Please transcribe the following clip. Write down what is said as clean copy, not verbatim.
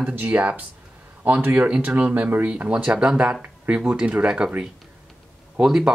The GApps onto your internal memory, and once you have done that, reboot into recovery. Hold the power.